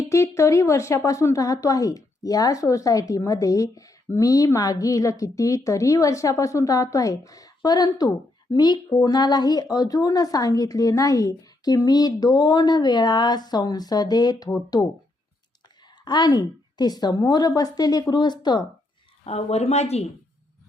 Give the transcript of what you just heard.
कितीतरी वर्षापासून राहतो आहे. या सोसायटीमध्ये मी मागील कितीतरी वर्षापासून राहतो आहे, परंतु मी कोणालाही अजून सांगितले नाही की मी दोन वेळा संसदेत होतो. आणि ते समोर बसलेले गृहस्थ वर्माजी.